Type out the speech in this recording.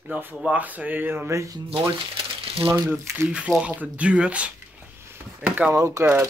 Dan verwacht. En dan weet je nooit hoe lang die vlog altijd duurt. Het kan ook